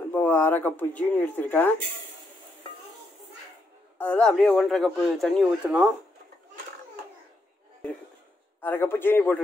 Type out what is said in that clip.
இப்போ அரை கப்பு ஜீனி எடுத்திருக்கேன். அதில் அப்படியே 1.5 கப்பு தண்ணி ஊற்றணும். அரை கப்பு ஜீனி போட்டு.